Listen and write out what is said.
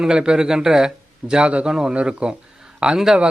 பெறுகின்ற ஜாதகம்னு ஒன்று இருக்கும். அந்த